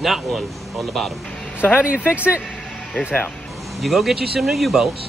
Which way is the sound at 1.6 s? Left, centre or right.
Left.